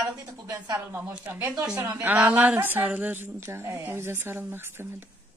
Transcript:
Sarıldıydık, bu ben sarılmam, hoşlanmam. Ben de hoşlanmam. Ben de Ağlarım ağlarım. sarılınca. O yüzden sarılmak istemedim.